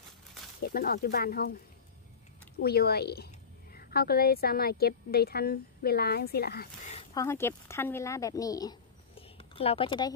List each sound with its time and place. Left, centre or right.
0.6 s a woman's voice: left
2.6 s a woman's voice: left
7.2 s speech: centre